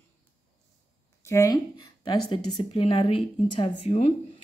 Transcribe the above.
Okay, that's the disciplinary interview.